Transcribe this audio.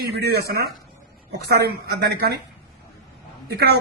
ఈ వీడియో చేస్తున్నా. ఒకసారి దానికి కానీ ఇక్కడ.